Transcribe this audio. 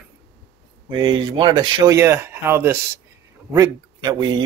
We wanted to show you how this rig that we